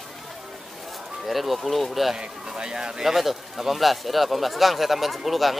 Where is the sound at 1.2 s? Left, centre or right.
Centre.